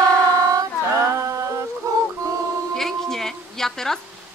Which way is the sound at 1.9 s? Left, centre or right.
Right.